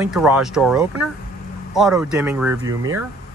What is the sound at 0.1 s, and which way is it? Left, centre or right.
Speech, centre.